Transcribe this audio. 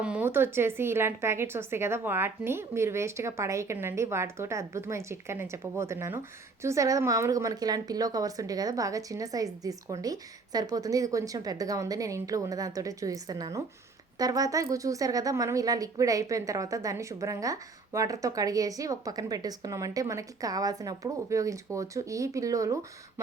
మూత వచ్చేసి ఇలాంటి ప్యాకెట్స్ వస్తాయి కదా, వాటిని మీరు వేస్ట్గా పడేయకండి. వాటితోటి అద్భుతమైన చిట్కా నేను చెప్పబోతున్నాను. చూసారు కదా, మామూలుగా మనకి ఇలాంటి పిల్లో కవర్స్ ఉంటాయి కదా, బాగా చిన్న సైజు తీసుకోండి సరిపోతుంది. ఇది కొంచెం పెద్దగా ఉంది, నేను ఇంట్లో ఉన్నదాంతో చూపిస్తున్నాను. తర్వాత చూసారు కదా, మనం ఇలా లిక్విడ్ అయిపోయిన తర్వాత దాన్ని శుభ్రంగా వాటర్తో కడిగేసి ఒక పక్కన పెట్టేసుకున్నామంటే మనకి కావాల్సినప్పుడు ఉపయోగించుకోవచ్చు. ఈ పిల్లోలు.